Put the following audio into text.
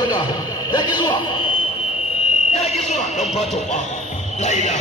Ya ƙi zuwa, ya ƙi zuwa dan fatan ba. La ilaha.